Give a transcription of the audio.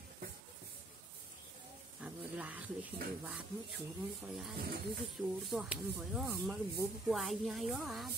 अब लाख लेखेंगे बाद में छोरों को यार दुख चोर तो हम भयो, हमारे बोब को आई आयो आज।